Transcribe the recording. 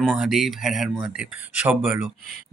মহাদেব, হর হর মহাদেব, সব বলো।